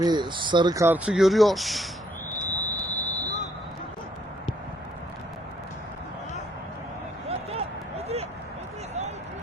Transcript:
Sarı kartı görüyor.